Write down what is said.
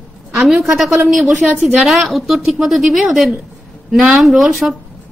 আমিও খাতা কলম নিয়ে বসে আছি, যারা উত্তর ঠিক মতো দিবে ওদের নাম, রোল সব।